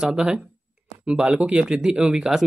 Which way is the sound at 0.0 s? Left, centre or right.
Centre.